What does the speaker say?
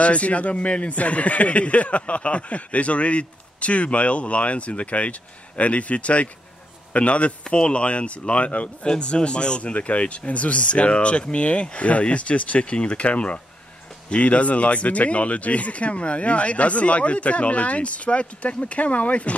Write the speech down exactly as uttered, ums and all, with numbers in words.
She see another male inside the cage. Yeah. There's already two male lions in the cage, and if you take another four lions, li uh, four, four males in the cage. And Zeus is gonna yeah. check me, eh? Yeah, he's just checking the camera. He doesn't like the technology. It's the camera. Yeah, I, I He doesn't like the see all the time technology. Lions try to take my camera away from me.